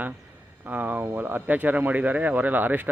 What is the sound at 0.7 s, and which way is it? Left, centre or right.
Speech, right.